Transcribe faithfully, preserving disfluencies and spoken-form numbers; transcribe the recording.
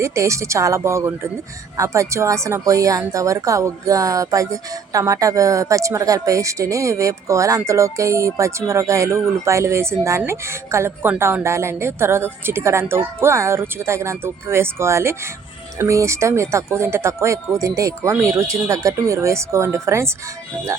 Taste చాలా బాగుంటుంది. ఆ పచ్చి వాసన పోయేంత వరకు ఆ ఉగ్గ ప టమాటా పచ్చిమిరపకాయల పేస్ట్ని వేపుకోవాలి. అంతలోకే ఈ పచ్చిమిరపకాయలు, ఉల్లిపాయలు వేసిన దాన్ని కలుపుకుంటూ ఉండాలండి. తర్వాత చిటికెడంత ఉప్పు, రుచికి తగినంత ఉప్పు వేసుకోవాలి. మీ ఇష్టం, మీరు తక్కువ తింటే తక్కువ, ఎక్కువ తింటే ఎక్కువ, మీ రుచిని తగ్గట్టు మీరు వేసుకోండి ఫ్రెండ్స్.